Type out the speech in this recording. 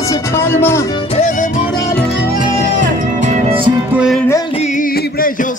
Palma es de Morales. Si tú eres libre, yo